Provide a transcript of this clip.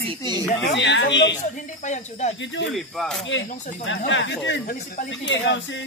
City. Lungsod, hindi pa yan syudad. Dili pa. Lungsod pa yan. Municipality pa yan.